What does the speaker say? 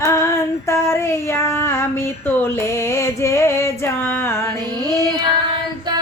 અંતર્યામી તું લેજે જાણી.